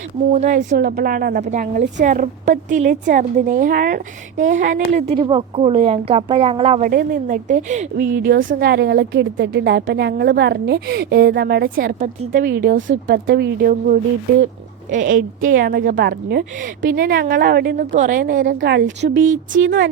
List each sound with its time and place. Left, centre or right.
0.3 s a woman's voice: right
18.6 s speech: right